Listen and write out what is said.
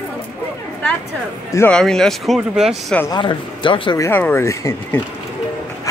Bathtub. You know, I mean, that's cool, but that's a lot of ducks that we have already.